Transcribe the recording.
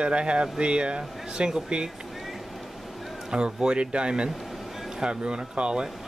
I have the single peak or voided diamond, however you want to call it.